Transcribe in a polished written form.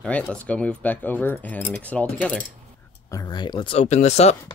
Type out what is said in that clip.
Alright, let's go move back over and mix it all together. Alright, let's open this up.